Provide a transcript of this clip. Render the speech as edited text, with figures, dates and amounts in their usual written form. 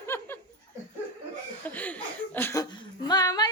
मामा.